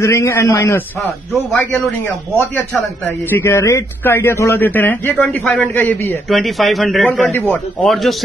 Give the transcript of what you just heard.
Ring and minus. हाँ, जो white yellow ring है, बहुत ही अच्छा लगता है ये। ठीक है, रेट का आइडिया थोड़ा देते रहे। ये 2500 का ये भी है। 2500 120 वॉट। और जो